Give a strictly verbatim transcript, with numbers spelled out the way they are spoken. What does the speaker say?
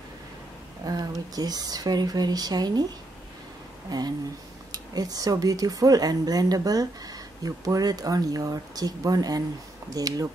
uh, which is very very shiny, and it's so beautiful and blendable. You put it on your cheekbone and they look